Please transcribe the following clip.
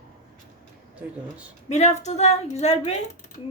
Duydunuz. Bir haftada güzel bir